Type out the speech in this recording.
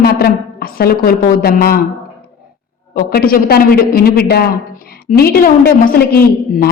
మాత్రం అస్సలు కోల్పోవద్దమ్మా. ఒక్కటి చెబుతాను విను బిడ్డా, నీటిలో ఉండే మొసలికి.